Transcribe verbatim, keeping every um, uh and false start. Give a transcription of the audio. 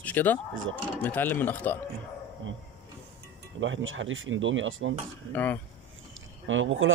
مش كده؟ بالظبط. بنتعلم من أخطائنا. الواحد مش حريف اندومي أصلا. آه. أنا باكلها.